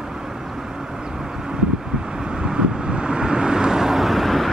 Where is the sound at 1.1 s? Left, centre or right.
Centre.